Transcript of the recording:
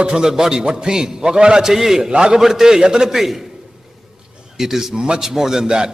From that body, what pain? ఒకవేళ ఆ చెయ్యి లాగబడితే ఎంత నొప్పి. It is much more than that.